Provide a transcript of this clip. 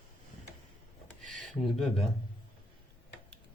Şurada da.